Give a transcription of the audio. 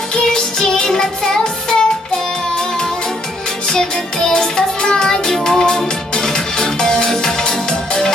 Батьківщина — це все те, що з дитинства знаю.